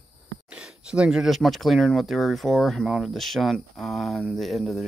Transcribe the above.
So things are just much cleaner than what they were before. I mounted the shunt on the end of the